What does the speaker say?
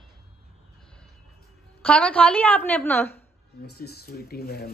खाना खा लिया आपने अपना? Mrs Sweety ma'am.